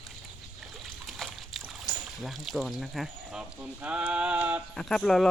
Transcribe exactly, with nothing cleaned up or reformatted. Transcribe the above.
ล้างก่อนนะคะ ขอบคุณครับ อ่ะครับรอ